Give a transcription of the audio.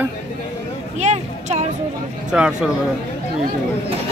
ये 400 रुपये। 400 रुपये का, ठीक है भाई।